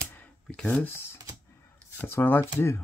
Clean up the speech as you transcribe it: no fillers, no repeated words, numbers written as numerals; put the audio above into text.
because that's what I like to do.